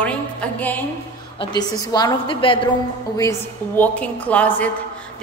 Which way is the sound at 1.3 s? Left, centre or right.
Centre.